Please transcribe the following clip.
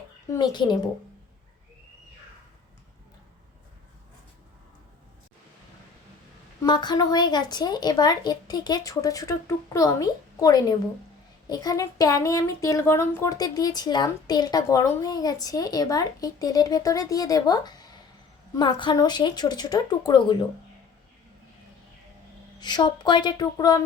মেখে নেব। মাখানো হয়ে গেছে। এবার এর থেকে ছোট ছোট টুকরো আমি করে নেব। এখানে প্যানে আমি তেল গরম করতে দিয়েছিলাম, তেলটা গরম হয়ে গেছে। এবার এই তেলের ভেতরে দিয়ে দেব মাখানো সেই ছোট ছোট টুকরোগুলো। সব কয়টা টুকরো আমি